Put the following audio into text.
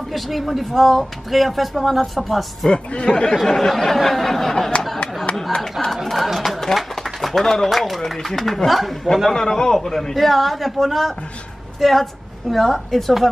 Geschrieben und die Frau Dreher-Vespermann hat es verpasst. Der Bonner doch auch, oder nicht? Der Bonner doch auch, oder nicht? Ja, der Bonner, der hat's, ja, insofern.